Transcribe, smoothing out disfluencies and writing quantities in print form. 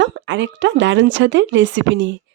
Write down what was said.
আরেকটা দারুণ স্বাদের রেসিপি নিয়ে।